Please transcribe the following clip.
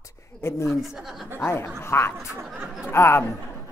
It means I am hot.